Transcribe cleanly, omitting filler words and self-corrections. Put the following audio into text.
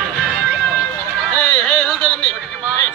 Hey, hey, look at me. Hey.